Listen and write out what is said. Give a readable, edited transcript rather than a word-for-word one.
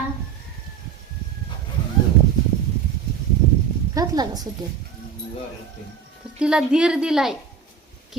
घातला का सुट्ट्यात? तर तिला धीर दिलाय.